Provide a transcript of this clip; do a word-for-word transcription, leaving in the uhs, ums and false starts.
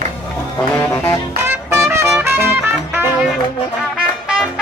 (no speech)